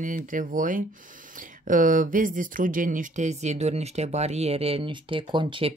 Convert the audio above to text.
Dintre voi veți distruge niște ziduri, niște bariere, niște concepții.